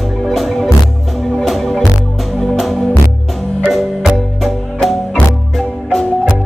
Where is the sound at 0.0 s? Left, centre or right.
Centre.